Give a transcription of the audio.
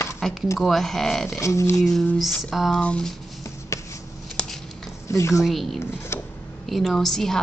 I can go ahead and use the green. You know, see how